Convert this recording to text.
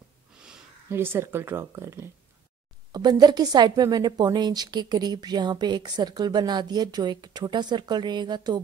ये circle draw कर लें। अब अंदर की साइड में मैंने 0.75 इंच के करीब यहाँ पे एक सर्कल बना दिया, जो एक छोटा सर्कल रहेगा। तो।